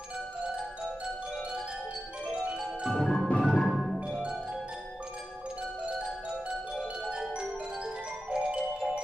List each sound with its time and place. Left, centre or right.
2.9 s music: centre
7.1 s marimba: centre
8.3 s music: centre